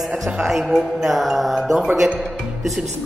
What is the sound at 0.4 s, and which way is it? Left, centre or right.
Speech, centre.